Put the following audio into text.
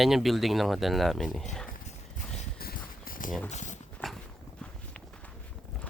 Yan yung building ng hotel namin eh. Yan.